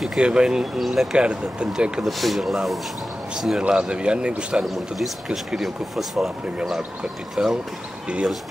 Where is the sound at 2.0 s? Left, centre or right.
Centre.